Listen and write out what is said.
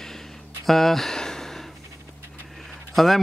And then